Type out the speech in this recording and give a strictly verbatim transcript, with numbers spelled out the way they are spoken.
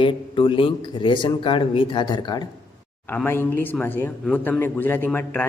To link ration card with Aadhaar card. આમાં ઇંગ્લિશમાં છે, હું તમને ગુજરાતીમાં.